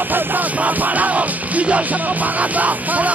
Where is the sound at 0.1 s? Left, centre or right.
Right.